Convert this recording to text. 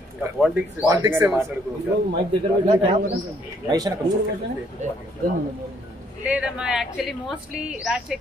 Politics. లేదమ్మా, actually mostly Rajasekhar.